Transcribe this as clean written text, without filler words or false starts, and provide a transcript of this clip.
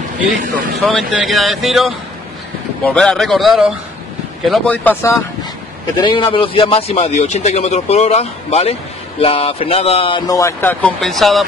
Y listo, solamente me queda deciros, volver a recordaros que no podéis pasar, que tenéis una velocidad máxima de 80 km por hora, ¿vale? La frenada no va a estar compensada.